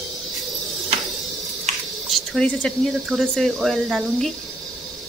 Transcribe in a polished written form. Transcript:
थोड़ी सी चटनी है तो थोड़े से ऑयल डालूंगी।